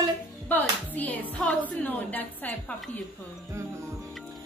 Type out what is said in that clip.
But yes, how to know that type of people.